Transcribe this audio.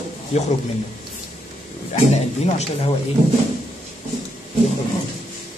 يخرج منه. يبقى إحنا قلبينه عشان الهواء إيه؟ يخرج منه.